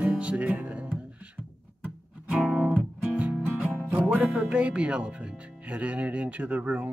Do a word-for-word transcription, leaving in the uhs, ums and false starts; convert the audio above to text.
But what if a baby elephant had entered into the room?